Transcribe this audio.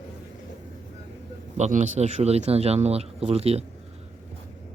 Bak mesela şurada bir tane canlı var. Kıvırdıyor.